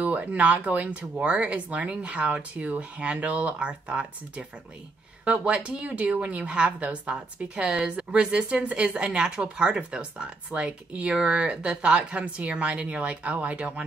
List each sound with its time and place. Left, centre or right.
0.0 s a woman's voice: right